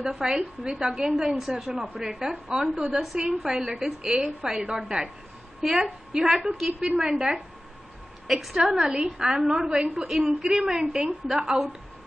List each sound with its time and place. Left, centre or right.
0.0 s a woman's voice: centre
2.9 s a woman's voice: centre
3.2 s a woman's voice: centre